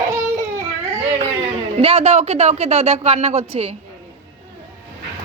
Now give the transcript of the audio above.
দাও দাও, ওকে দাও, ওকে দাও, দেখো কান্না করছে।